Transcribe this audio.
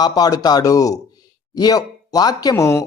కాపాడుతాడు. ఈ వాక్యము.